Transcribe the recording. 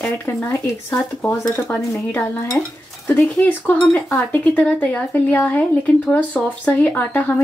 Add करना है एक साथ, बहुत ज़्यादा पानी नहीं डालना है। तो देखिए इसको हमने आटे की तरह तैयार कर लिया है, लेकिन थोड़ा सॉफ्ट सा ही आटा हमें।